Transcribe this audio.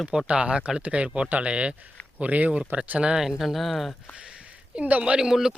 போட்டால், கழுத்து கயிறு போட்டாலே ஒரே ஒரு பிரச்சனை என்னென்னா, இந்த மாதிரி முள்ளு.